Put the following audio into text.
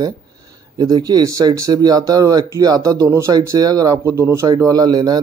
ये देखिए इस साइड से भी आता है और एक्चुअली आता दोनों साइड से है। अगर आपको दोनों साइड वाला लेना है।